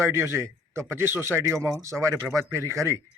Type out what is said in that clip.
સોસાયટીઓ છે, તો 25 સોસાયટીઓમાં સવારે પ્રભાત ફેરી કરી.